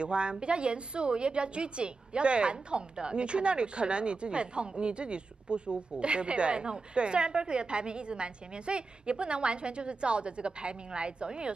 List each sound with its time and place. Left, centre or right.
0.0 s a woman's voice: right